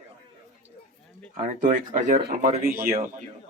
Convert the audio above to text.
आणि तो एक अजर अमर वी गयो.